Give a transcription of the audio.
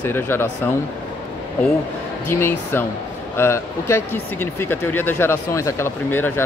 Terceira geração ou dimensão. O que é que significa a teoria das gerações, aquela primeira